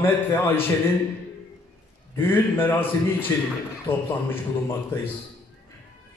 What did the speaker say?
Ahmet ve Ayşe'nin düğün merasimi için toplanmış bulunmaktayız.